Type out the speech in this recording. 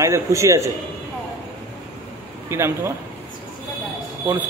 মায়েদের খুশি আছে? কি নাম তোমার? কোন?